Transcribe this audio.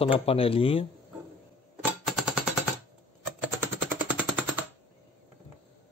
Na panelinha.